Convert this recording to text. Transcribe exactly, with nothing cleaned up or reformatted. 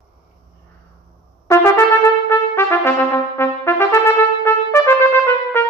(no speech)